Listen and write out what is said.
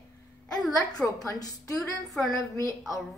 Electropunch stood in front of me, a